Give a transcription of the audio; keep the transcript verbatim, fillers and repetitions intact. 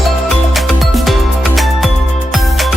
(no speech)